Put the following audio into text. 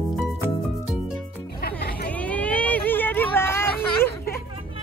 Ini jadi bayi.